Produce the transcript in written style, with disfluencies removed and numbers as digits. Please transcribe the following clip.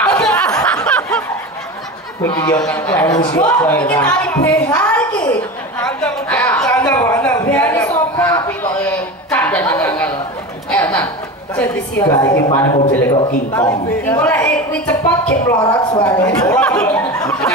Kowe iki yo kleru sih. Wah, iki tali BH iki. Anyar, anyar, anyar. BH sapa? Apik kok kandhan angel. Ayo, nah. Jadi siap. Gak iki pane modele kok King Kong. Engko lek kuwi cepot gek mlorot suarane.